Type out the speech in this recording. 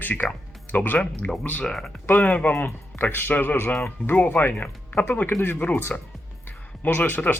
Psika. Dobrze? Dobrze. Powiem wam tak szczerze, że było fajnie. Na pewno kiedyś wrócę. Może jeszcze też.